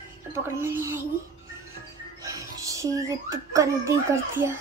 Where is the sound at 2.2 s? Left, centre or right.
Centre.